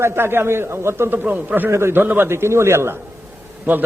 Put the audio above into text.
তাকে আমি অত্যন্ত প্রশংসা করি, ধন্যবাদ দিই, তিনি ওলি আল্লাহ। বলতে।